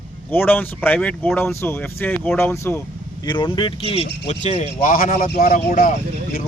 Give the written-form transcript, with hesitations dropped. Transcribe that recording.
Godowns, private godowns, FCI godowns ఈ రెండింటికి వచ్చే వాహనాల ద్వారా కూడా ఈ